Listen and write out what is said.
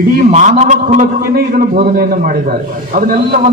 ಇಡೀ ಮಾನವ ಕುಲಕ್ಕೇನೆ ಇದನ್ನು ಬೋಧನೆಯನ್ನು ಮಾಡಿದ್ದಾರೆ. ಅದನ್ನೆಲ್ಲ.